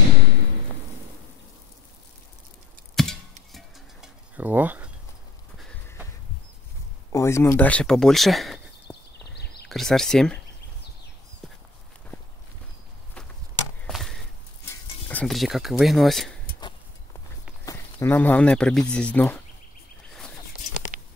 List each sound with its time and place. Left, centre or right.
3.0 s music: centre
3.5 s a sound: centre
5.6 s a sound: centre
7.1 s speech: centre
8.9 s horse: centre
9.3 s a sound: left
9.7 s speech: centre
13.8 s chop: centre
15.0 s speech: centre
17.6 s speech: centre